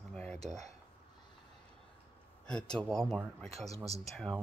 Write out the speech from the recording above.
And I had to head to Walmart. My cousin was in town.